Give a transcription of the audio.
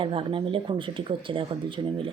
আর ভাগনা মিলে খুনসুটি করছে দেখো দুজনে মিলে।